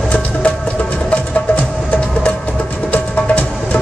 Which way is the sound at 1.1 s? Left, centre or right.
Left.